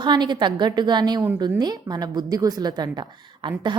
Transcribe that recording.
వ్యూహానికి తగ్గట్టుగానే ఉంటుంది మన బుద్ధి కుశలతంట. అంతః.